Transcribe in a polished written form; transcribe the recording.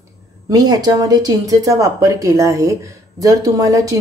मी ह्याच्यामध्ये चिंचेचा वापर केला आहे. जर तुम्हाला